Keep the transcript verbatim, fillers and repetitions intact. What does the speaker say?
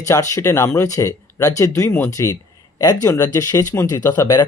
চার্জশিটে নাম রয়েছে রাজ্যের দুই মন্ত্রীর। একজন রাজ্যের সেচ মন্ত্রী তথা ব্যারাক।